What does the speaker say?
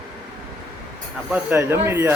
આ બધા જમી રહ્યા.